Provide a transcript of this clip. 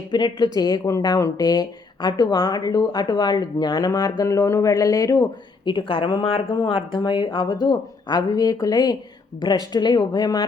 చెప్పినట్లు చేయకుండా ఉంటే అటు వాళ్ళు జ్ఞాన మార్గంలోనూ వెళ్ళలేరు, ఇటు కర్మ మార్గము అర్థమై అవదు. అవివేకులై భ్రష్టులై ఉభయ.